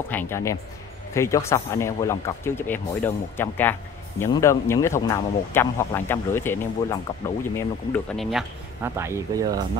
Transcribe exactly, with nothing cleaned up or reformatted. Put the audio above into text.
Hàng cho anh em. Khi chốt xong anh em vui lòng cọc trước giúp em mỗi đơn một trăm k. Những đơn những cái thùng nào mà một trăm hoặc là trăm rưỡi thì anh em vui lòng cọc đủ giùm em luôn cũng được anh em nha. Đó, tại vì bây giờ nó.